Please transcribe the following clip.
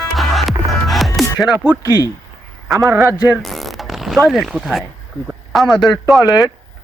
সেনা পুটকি, আমার রাজ্যের টয়লেট কোথায়? আমাদের টয়লেট।